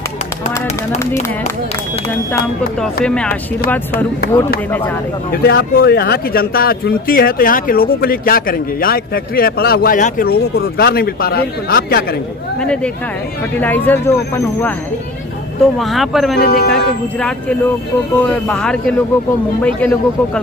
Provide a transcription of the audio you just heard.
हमारा जन्मदिन है तो जनता हमको तोहफे में आशीर्वाद स्वरूप वोट देने जा रही है। यदि आपको यहाँ की जनता चुनती है तो यहाँ के लोगों के लिए क्या करेंगे? यहाँ एक फैक्ट्री है पड़ा हुआ, यहाँ के लोगों को रोजगार नहीं मिल पा रहा, आप क्या करेंगे? मैंने देखा है फर्टिलाइजर जो ओपन हुआ है तो वहाँ पर मैंने देखा कि गुजरात के लोगों को, बाहर के लोगों को, मुंबई के लोगों को।